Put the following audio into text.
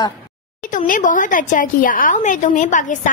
तुमने बहुत अच्छा किया। आओ मैं तुम्हें पाकिस्तान।